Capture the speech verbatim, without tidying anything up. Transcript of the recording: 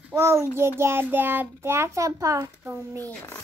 Whoa, you get that? That's a possible me.